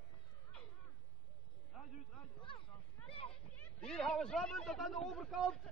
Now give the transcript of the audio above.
Hier gaan we zwemmen tot aan de overkant.